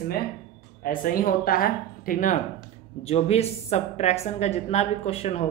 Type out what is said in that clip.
इसमें ऐसा ही होता है, ठीक ना। जो भी सब्ट्रैक्शन का जितना भी क्वेश्चन हो।